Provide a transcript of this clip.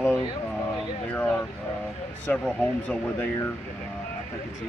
There are several homes over there. I think it's